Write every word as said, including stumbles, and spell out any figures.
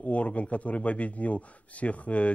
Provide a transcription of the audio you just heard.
Орган, который бы объединил всех.